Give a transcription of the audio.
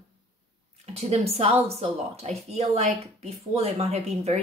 to themselves a lot. I feel like before they might have been very